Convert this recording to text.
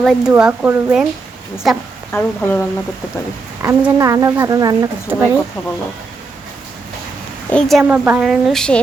সবাই দোয়া করবেন। আরো ভালো রান্না করতে পারি। আমি যেন আরো ভালো রান্না করতে পারি। কথা বলো। এই যে আমার বানানো শেষ।